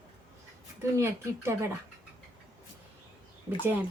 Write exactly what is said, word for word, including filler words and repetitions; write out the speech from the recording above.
দুনিয়ার কিপটা বেড়া, বুঝছেন?